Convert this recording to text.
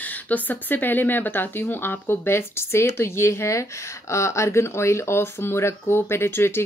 तो सबसे पहले मैं बताती हूँ आपको बेस्ट से। तो ये है argan oil of Morocco penetrating.